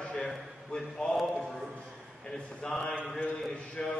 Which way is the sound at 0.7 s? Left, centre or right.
Centre.